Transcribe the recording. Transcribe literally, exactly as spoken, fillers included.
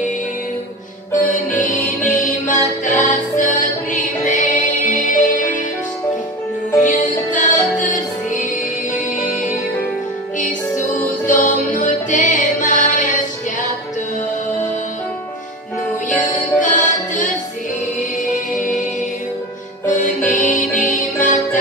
în inima ta să-L primești. Nu-i încă târziu, Iisus Domnul te mai așteaptă. Nu-i încă târziu, în inima ta.